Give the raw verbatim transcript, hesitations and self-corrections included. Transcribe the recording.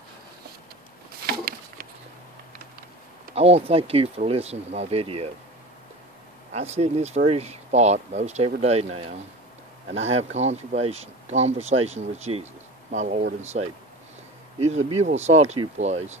I want to thank you for listening to my video. I sit in this very spot most every day now, and I have conversation, conversation with Jesus, my Lord and Savior. It is a beautiful solitude place.